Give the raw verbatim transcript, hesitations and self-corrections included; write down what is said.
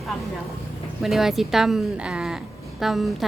ตำหยัง มื้อนี้ว่าสิตำอ่าตำ.